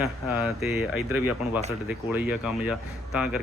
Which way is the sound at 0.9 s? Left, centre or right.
Left.